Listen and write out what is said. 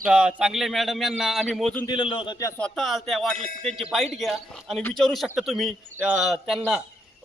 चांगले मॅडम यांना आम्ही मोजून दिलेलं होतं. त्या स्वतः आलत्या, वाटलं की त्यांची बाईट घ्या आणि विचारू शकता तुम्ही त्यांना.